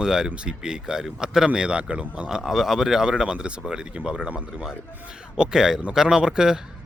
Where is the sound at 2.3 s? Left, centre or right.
Centre.